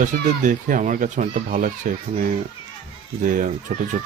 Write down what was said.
চাষিদের দেখে আমার কাছে অনেকটা ভালো লাগছে। এখানে যে ছোট ছোট।